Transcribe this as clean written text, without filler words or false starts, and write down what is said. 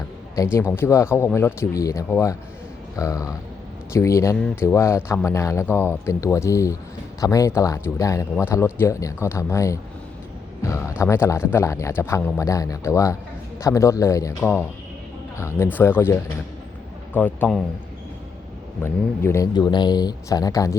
แต่จริงๆผมคิดว่าเขาคงไม่ลด QE นะเพราะว่า QE นั้นถือว่าทำมานานแล้วก็เป็นตัวที่ทำให้ตลาดอยู่ได้นะผมว่าถ้าลดเยอะเนี่ยก็ทำให้ตลาดทั้งตลาดเนี่ยอาจจะพังลงมาได้นะแต่ว่าถ้าไม่ลดเลยเนี่ยก็ เงินเฟ้อก็เยอะนะครับ ก็ต้อง เหมือนอยู่ในสถานการณ์ที่